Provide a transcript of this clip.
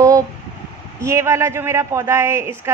तो ये वाला जो मेरा पौधा है इसका